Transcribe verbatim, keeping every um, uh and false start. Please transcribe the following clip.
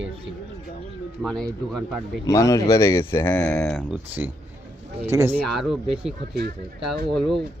মানে এই দোকানপাট বেশি আছে, মানুষ বেড়ে গেছে, হ্যাঁ বুঝছি। ঠিক আছে। এই জন্যে আরো বেশি ক্ষতি হয়েছে। তা হলেও।